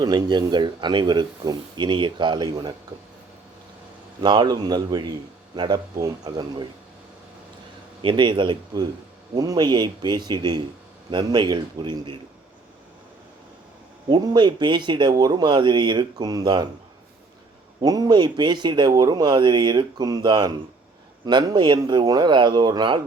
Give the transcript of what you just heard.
நெஞ்சங்கள் அனைவருக்கும் இனிய காலை வணக்கம். நாளும் நல்வழி, நடப்போம் அதன் வழி. இன்றைய தலைப்பு, உண்மையை பேசிடு, நன்மைகள் புரிந்திடு. உண்மை பேசிட ஒரு மாதிரி இருக்கும் தான், உண்மை பேசிட ஒரு மாதிரி இருக்கும் தான், நன்மை என்று உணராதோர் நாள்.